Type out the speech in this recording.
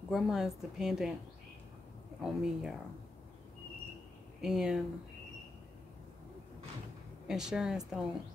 Grandma is dependent on me, y'all. And insurance don't